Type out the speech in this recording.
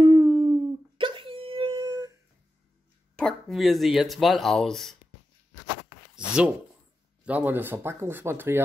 Geil! Packen wir sie jetzt mal aus. So, da haben wir das Verpackungsmaterial.